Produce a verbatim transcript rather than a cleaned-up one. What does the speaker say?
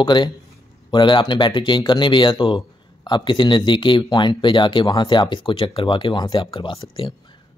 करें। और अगर आपने बैटरी चेंज करनी भी है तो आप किसी नज़दीकी पॉइंट पे जाके वहाँ से आप इसको चेक करवा के वहाँ से आप करवा सकते हैं।